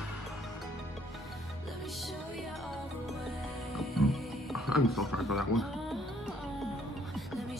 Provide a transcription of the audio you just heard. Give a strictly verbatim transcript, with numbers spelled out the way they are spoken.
Let me show you all the way. I'm so sorry for that one. Oh, let me.